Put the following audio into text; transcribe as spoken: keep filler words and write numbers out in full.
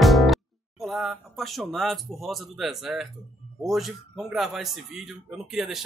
Olá, apaixonados por Rosa do Deserto. Hoje vamos gravar esse vídeo. Eu não queria deixar